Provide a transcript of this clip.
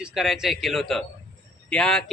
करायचं केलं होतं त्या.